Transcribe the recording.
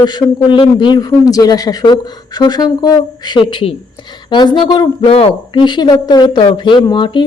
পরিদর্শন করলেন বীরভূম জেলা শাসক শশাঙ্ক শেঠি। রাজনগর ব্লক কৃষি দপ্তরের তরফে মাটির